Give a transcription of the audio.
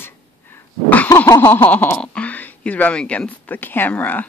Oh, he's rubbing against the camera.